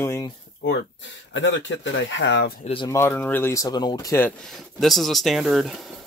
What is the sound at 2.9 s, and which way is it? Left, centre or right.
Speech, left.